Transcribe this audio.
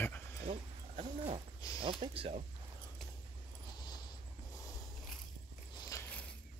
I don't know. I don't think so.